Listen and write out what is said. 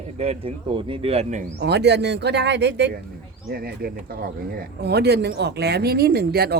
เดินถึงตูดนี่เดือนหนึ่ง อ๋อเดือนหนึ่งก็ได้ เดือนหนึ่งเนี่ยเดือนหนึ่งก็ออกอย่างนี้แหละ อ๋อเดือนหนึ่งออกแล้วนี่1 เดือนออก